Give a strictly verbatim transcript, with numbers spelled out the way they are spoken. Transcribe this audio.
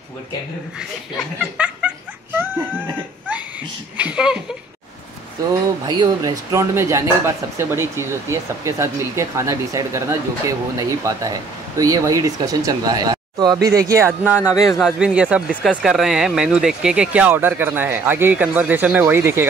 तो भाई रेस्टोरेंट में जाने के बाद सबसे बड़ी चीज़ होती है सबके साथ मिलके खाना डिसाइड करना, जो कि हो नहीं पाता है। तो ये वही डिस्कशन चल रहा है। तो अभी देखिए अदनान, अवेज, नाजमीन ये सब डिस्कस कर रहे हैं मेनू देख के कि क्या ऑर्डर करना है। आगे की कन्वर्सेशन में वही दिखेगा।